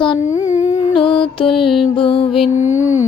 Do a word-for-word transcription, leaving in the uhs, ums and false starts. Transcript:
సన్నుతుల్ భువిన్.